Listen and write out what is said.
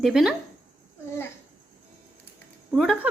দেবে না? না। পুরোটা খাবে?